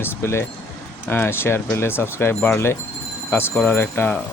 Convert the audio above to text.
পেলে, শেয়ার পেলে, সাবস্ক্রাইব বাড়লে কাজ করার একটা।